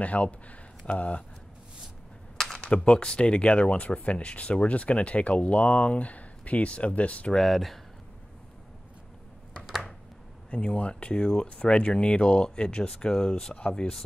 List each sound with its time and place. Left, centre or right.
0.0 s speech: left
2.3 s typing: centre
2.6 s speech: left
7.3 s speech: centre
9.7 s a sound: centre
10.5 s speech: left